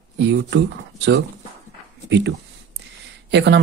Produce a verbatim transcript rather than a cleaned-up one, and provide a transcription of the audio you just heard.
You two যোগ V two. এখন।